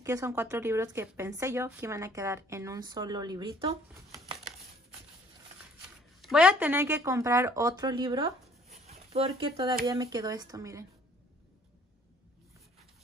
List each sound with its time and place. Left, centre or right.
0.0 s speech: centre
6.2 s speech: centre